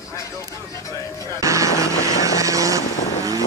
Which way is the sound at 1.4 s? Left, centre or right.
Right.